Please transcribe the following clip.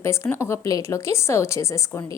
వేసుకుని ఒక ప్లేట్లోకి సర్వ్ చేసేసుకోండి.